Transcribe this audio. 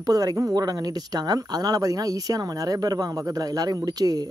30 வரைக்கும் ஊரடங்கு நீட்டிச்சிட்டாங்க. அதனால் பார்த்தீங்கன்னா ஈஸியாக நம்ம நிறைய பேர் இருப்பாங்க பக்கத்தில், எல்லாரையும் முடிச்சு.